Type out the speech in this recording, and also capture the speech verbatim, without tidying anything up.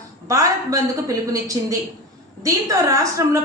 భారత్ బంద్కు పిలుపునిచ్చింది. దీంతో రాష్ట్రంలో.